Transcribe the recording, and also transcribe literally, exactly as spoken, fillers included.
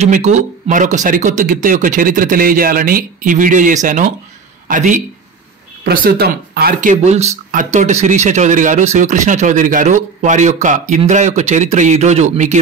మీకు మరొక సరికొత్త గిత్త యొక్క చరిత్ర తెలియజేయాలని ఈ వీడియో చేశాను. అది ప్రస్తుతం ఆర్కే బుల్స్ అత్తోట శిరీష చౌదరి గారు, శివకృష్ణ చౌదరి గారు వారి యొక్క ఇంద్ర యొక్క చరిత్ర ఈరోజు మీకు.